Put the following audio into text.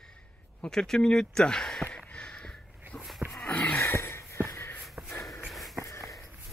Dans quelques minutes.